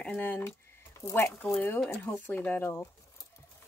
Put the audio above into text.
And then wet glue, and hopefully that'll